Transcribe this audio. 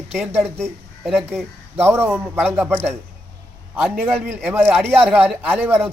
தேர்ந்தெடுத்து எனக்கு கௌரவம் வழங்கப்பட்டது. அந்நிகழ்வில் எமது அடியார்கள் அனைவரும்.